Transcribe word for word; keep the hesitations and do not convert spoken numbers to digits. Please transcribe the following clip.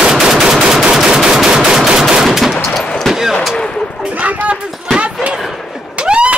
Knock off his glasses?